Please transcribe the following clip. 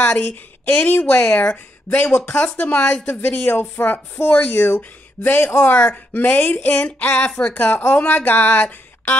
Anywhere. They will customize the video for you. They are made in Africa. Oh my God.